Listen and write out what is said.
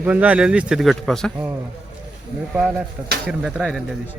पण झालेलं दिसते गटपास. हो, मी पाहिला आता शिरंब्यात राहिलेलं त्या दिवशी.